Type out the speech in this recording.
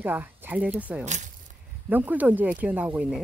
잘 내렸어요. 넝쿨도 이제 기어 나오고 있네요.